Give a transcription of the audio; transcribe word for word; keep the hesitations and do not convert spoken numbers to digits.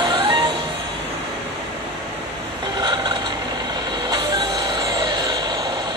(no speech)